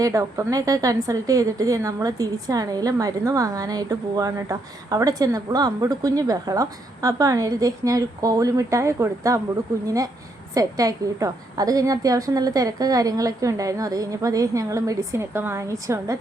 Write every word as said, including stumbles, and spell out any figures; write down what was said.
ഡോക്ടറിനെയൊക്കെ consult ചെയ്തിട്ട് നമ്മൾ തിരിച്ചാണെങ്കിൽ മരുന്ന് വാങ്ങാനായിട്ട് പോവാണ് കേട്ടോ. അവിടെ ചെന്നപ്പോഴും അമ്പുടുക്കുഞ്ഞ് ബഹളം. അപ്പോൾ ആണെങ്കിൽ ദേ ഞാനൊരു കോലുമിഠായി കൊടുത്ത് അമ്പുടു കുഞ്ഞിനെ സെറ്റാക്കി കേട്ടോ. അത് കഴിഞ്ഞ് അത്യാവശ്യം നല്ല തിരക്ക് കാര്യങ്ങളൊക്കെ ഉണ്ടായിരുന്നു. അത് കഴിഞ്ഞപ്പോൾ അതേ ഞങ്ങൾ മെഡിസിനൊക്കെ വാങ്ങിച്ചുകൊണ്ട്.